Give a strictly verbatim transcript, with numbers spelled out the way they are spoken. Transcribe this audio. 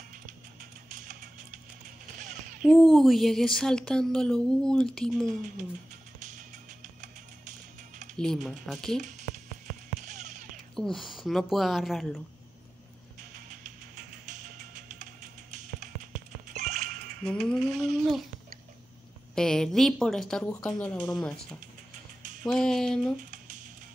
Uy, llegué saltando a lo último. Lima, aquí. Uf, no puedo agarrarlo. No, no, no, no, no, no. Perdí por estar buscando la broma esa. Bueno.